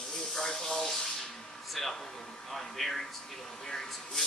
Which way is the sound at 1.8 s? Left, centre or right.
Centre.